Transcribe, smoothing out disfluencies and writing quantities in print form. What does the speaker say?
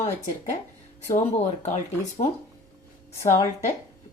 வச்சுருக்கேன். சோம்பு ஒரு 1/4 டீஸ்பூன், சால்ட்டு.